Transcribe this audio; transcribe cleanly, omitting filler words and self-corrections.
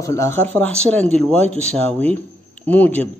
الآخر، فراح يصير عندي ال y تساوي موجب.